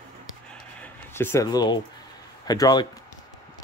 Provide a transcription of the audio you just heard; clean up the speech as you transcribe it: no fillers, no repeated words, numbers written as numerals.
Just that little hydraulic.